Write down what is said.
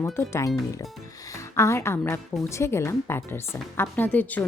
মতো টাইম নিল। আর আমরা পৌঁছে গেলাম প্যাটারসন। আপনাদের জন্য।